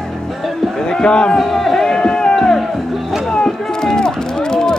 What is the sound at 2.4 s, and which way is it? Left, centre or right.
Music, centre.